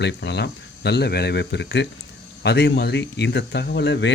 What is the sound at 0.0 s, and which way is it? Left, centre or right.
Speech, left.